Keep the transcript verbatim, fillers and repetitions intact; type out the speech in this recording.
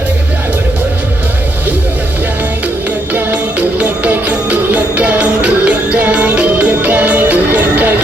อยากได้อยากได้อยากได้ครับอยากได้อยากได้อยากได้อยากได้.